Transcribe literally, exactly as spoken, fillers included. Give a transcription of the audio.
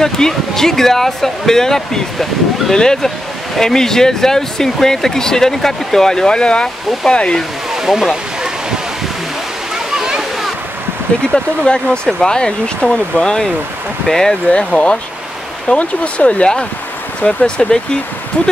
Aqui de graça, beirando a pista, beleza? M G zero cinquenta aqui chegando em Capitólio, olha lá o paraíso. Vamos lá. E aqui pra todo lugar que você vai, a gente tomando banho, é pedra, é rocha. Então onde você olhar, você vai perceber que tudo